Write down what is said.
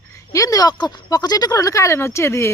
ఏంది ఒక్క చెట్టుకు రెండు కాయలేనా వచ్చేది?